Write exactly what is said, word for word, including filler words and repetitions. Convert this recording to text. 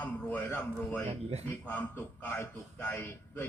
ำรวยร่ำรวย มีความสุขกายสุขใจด้วย